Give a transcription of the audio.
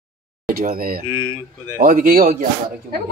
Otheea. Kũtheea. O vika ĩyo okia kwata kyũma.